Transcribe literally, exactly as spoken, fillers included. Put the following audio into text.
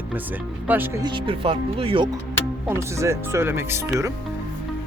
Etmesi. Başka hiçbir farklılığı yok. Onu size söylemek istiyorum.